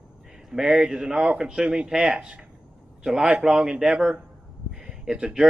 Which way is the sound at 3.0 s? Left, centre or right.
Centre.